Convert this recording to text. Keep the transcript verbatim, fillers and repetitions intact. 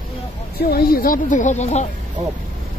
请问异常不配合检查。哦。